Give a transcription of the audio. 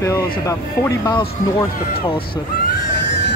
Is about 40 miles north of Tulsa.